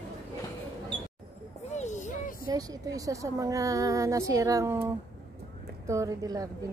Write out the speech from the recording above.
Guys, ito isa sa mga nasirang Torre de Largin.